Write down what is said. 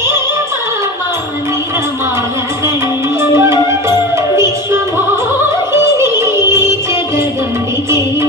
നിറമാലകൾ വിശ്വമോഹിനി ജഗദംബികേ.